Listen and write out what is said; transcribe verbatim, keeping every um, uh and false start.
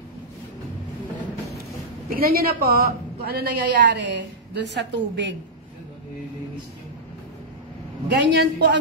Tignan nyo na po kung ano nangyayari doon sa tubig. Ganyan po ang